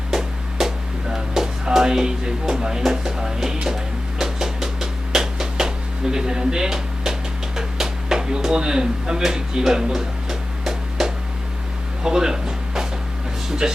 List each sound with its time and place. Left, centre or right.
0.1 s music: centre
1.1 s speech: centre
4.2 s a sound: centre
12.0 s music: centre
13.6 s speech: centre